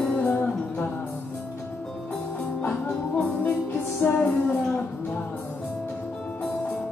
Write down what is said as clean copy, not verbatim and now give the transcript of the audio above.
It out loud. I will make you say it out loud.